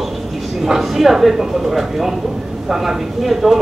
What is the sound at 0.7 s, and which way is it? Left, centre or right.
Speech, centre.